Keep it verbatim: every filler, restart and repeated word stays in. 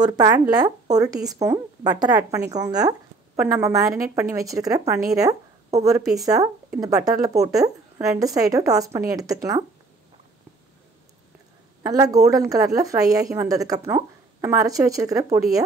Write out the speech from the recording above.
ஒரு பேனில் ஒரு teaspoon butter add பண்ணிக்கோங்க. இப்போ நம்ம மேரினேட் பண்ணி வச்சுருக்கிற பன்னீரை ஒவ்வொரு பீஸாக இந்த பட்டரில் போட்டு ரெண்டு சைடும் டாஸ் பண்ணி எடுத்துக்கலாம். நல்லா கோல்டன் கலரில் ஃப்ரை ஆகி வந்ததுக்கப்புறம் நம்ம அரைச்சி வச்சுருக்கிற பொடியை